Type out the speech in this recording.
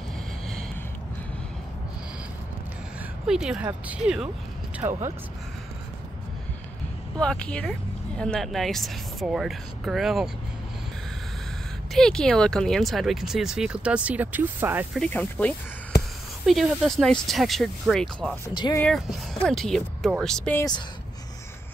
We do have two tow hooks, block heater, and that nice Ford grille. Taking a look on the inside, we can see this vehicle does seat up to five pretty comfortably. We do have this nice textured gray cloth interior, plenty of door space.